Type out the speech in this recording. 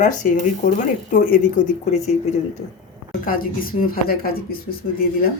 আর সেইভাবেই করবো না, একটু এদিক ওদিক করেছি এই পর্যন্ত। কাজু কিশমিশ, ভাজা কাজু কিশমিশও দিয়ে দিলাম।